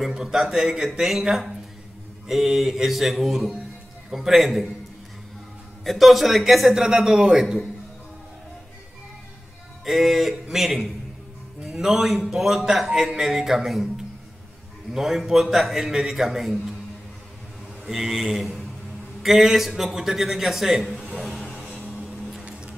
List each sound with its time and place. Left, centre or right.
0.1 s a man's voice: centre
5.9 s a man's voice: centre
9.8 s a man's voice: centre
17.8 s a man's voice: centre
20.8 s a man's voice: centre